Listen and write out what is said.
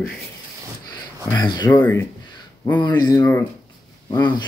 Waxaan soo idhi, maman idin oran, maman.